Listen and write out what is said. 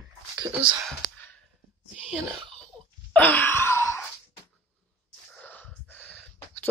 Because, you know. It's